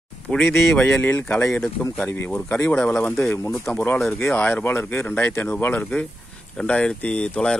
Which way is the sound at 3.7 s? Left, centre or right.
Centre.